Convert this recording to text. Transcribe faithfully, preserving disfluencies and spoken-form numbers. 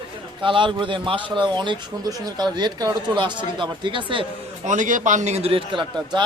কালারগুলো দেখেন, মার্শাল্লাহ, অনেক সুন্দর সুন্দর কালার। রেড কালারও চলে আসছে কিন্তু আবার, ঠিক আছে? অনেকে পাননি কিন্তু রেড কালারটা যা।